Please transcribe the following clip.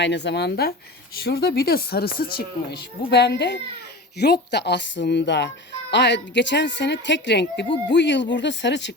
Aynı zamanda şurada bir de sarısı çıkmış. Bu bende yok da aslında. Ay, geçen sene tek renkli bu. Bu yıl burada sarı çıkmış.